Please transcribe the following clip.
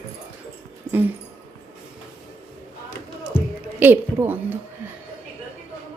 এ পুরো অন্ধকার।